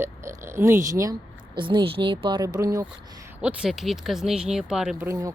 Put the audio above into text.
Нижня, з нижньої пари бруньок. Оце квітка з нижньої пари бруньок.